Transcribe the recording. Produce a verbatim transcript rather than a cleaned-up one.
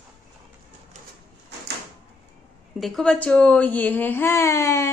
देखो बच्चों, ये है हैंड।